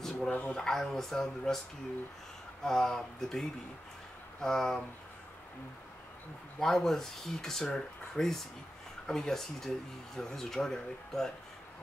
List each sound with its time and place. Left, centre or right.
0.3 s speech: left
0.6 s speech: centre
2.6 s speech: centre
6.6 s speech: centre